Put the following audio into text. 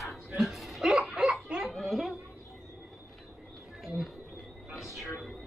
That's true.